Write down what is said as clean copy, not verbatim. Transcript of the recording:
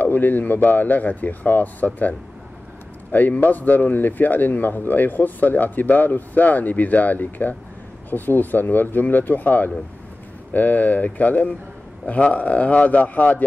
للمبالغة خاصة، أي مصدر لفعل محذوف، أي خص الاعتبار الثاني بذلك خصوصا، والجملة حال. كلام هذا حادي.